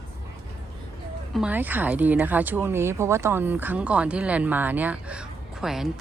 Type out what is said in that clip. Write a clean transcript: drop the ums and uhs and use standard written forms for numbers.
ไม้ขายดีนะคะ ช่วงนี้เพราะว่าตอนครั้งก่อนที่แลนมาเนี่ย แขวน